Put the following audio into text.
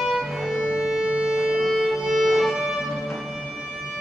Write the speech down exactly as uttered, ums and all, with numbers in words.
(no speech)